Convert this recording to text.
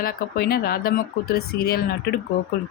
లేకపోయిన రాధమ్మ కూతురు సీరియల్ నటుడు గోకుల్.